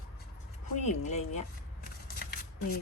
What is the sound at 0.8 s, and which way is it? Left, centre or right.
Speech, centre.